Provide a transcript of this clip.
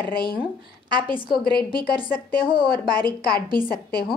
रही हूँ। आप इसको ग्रेट भी कर सकते हो और बारीक काट भी सकते हो।